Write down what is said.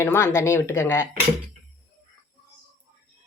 வேணுமோ அந்த எண்ணெயை விட்டுக்கோங்க.